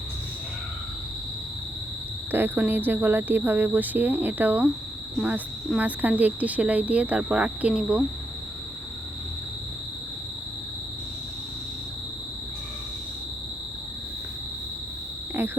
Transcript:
তো এখন এই যে গলাটি এভাবে বসিয়ে এটাও মাঝখান দিয়ে একটি সেলাই দিয়ে তারপর আটকে নিব। এখন।